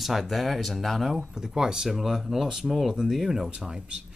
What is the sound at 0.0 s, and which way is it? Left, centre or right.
Speech, centre.